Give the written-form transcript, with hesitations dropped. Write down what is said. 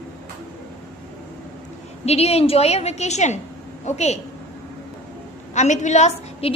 Did you enjoy your vacation? Okay. Amit will ask, did